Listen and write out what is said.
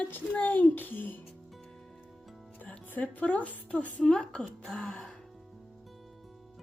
Смачненькі. Та це просто смакота.